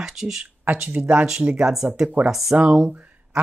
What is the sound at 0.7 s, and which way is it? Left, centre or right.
Speech, right.